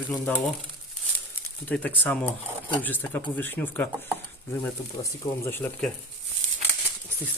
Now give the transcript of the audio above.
Wyglądało. Tutaj tak samo, to już jest taka powierzchniówka. Wyjmę tą plastikową zaślepkę. Z tej